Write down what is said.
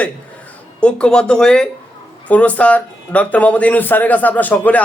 ঐক্যবদ্ধ হয়ে professor doctor Mohammad Yunus স্যারের কাছে আমরা সকলে।